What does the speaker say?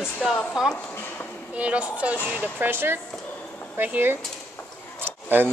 This is the pump, and it also tells you the pressure right here. And